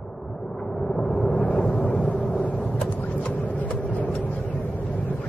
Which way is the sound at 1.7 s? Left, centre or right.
Left.